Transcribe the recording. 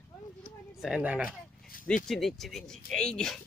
দাঁড়াও, দিচ্ছি দিচ্ছি দিচ্ছি, এই যে।